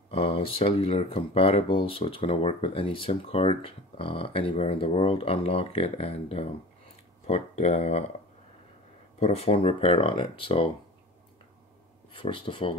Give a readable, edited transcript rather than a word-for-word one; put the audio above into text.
Cellular compatible, so it's going to work with any SIM card anywhere in the world. Unlock it and put a phone repair on it. So first of all,